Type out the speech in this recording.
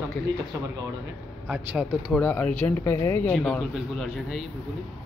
Company customer का order है। अच्छा, तो थोड़ा अर्जेंट पे है या? जी बिल्कुल बिल्कुल अर्जेंट है ये, बिल्कुल ही।